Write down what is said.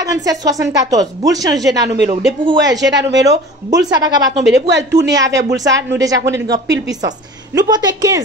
47 74, boul chans Jenano Melo. Depi ou wè Jenano Melo, boul sa pa ka pa tonbe. Depi ou wè l tounen avè boul sa, nou deja konnen li gen anpil pisans. Nou pote 15.